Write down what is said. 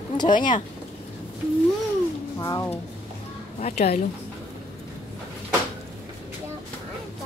Uống sữa nha. Wow, quá trời luôn.